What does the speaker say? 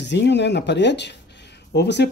Né, na parede, ou você